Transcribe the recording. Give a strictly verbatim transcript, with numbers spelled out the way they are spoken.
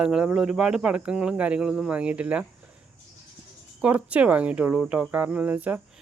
നമ്മൾ ഒരുപാട് പടക്കങ്ങളും കാര്യങ്ങളൊന്നും വാങ്ങിയിട്ടില്ല, കുറച്ചേ വാങ്ങിയിട്ടുള്ളൂ കേട്ടോ. കാരണം എന്താ വെച്ചാൽ.